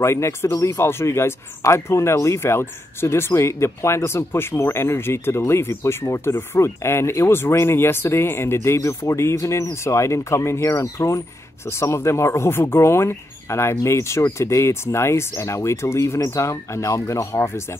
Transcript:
Right next to the leaf, I'll show you guys. I pruned that leaf out so this way the plant doesn't push more energy to the leaf, it push more to the fruit. And it was raining yesterday and the day before the evening, so I didn't come in here and prune. So some of them are overgrown, and I made sure today it's nice, and I wait till evening time, and now I'm gonna harvest them.